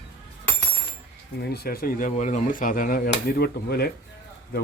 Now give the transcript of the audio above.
അതിന് ശേഷം ഇതേപോലെ നമ്മൾ സാധാരണ ഇളനീര് വെട്ടും പോലെ.